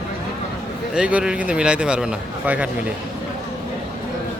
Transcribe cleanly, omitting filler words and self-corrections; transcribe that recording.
এই গরুর কিন্তু মিলাইতে পারবে না কয় খাট মিলিয়ে।